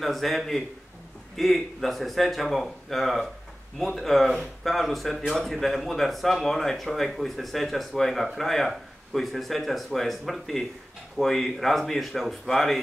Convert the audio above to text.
Na zemlji i da se sećamo, kažu sveti oci da je mudar samo onaj čovjek koji se seća svojega kraja, koji se seća svoje smrti, koji razmišlja u stvari.